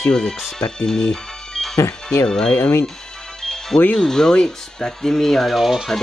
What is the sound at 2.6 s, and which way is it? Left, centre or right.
Speech, left.